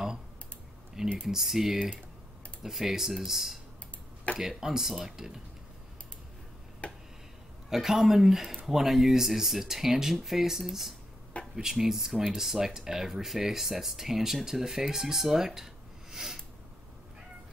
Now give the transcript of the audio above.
And you can see the faces get unselected. A common one I use is the tangent faces, which means it's going to select every face that's tangent to the face you select.